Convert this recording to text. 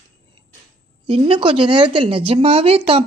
இன்னும் கொஞ்ச நேரத்தில் நிஜமாவே தான்.